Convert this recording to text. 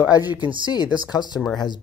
So as you can see, this customer has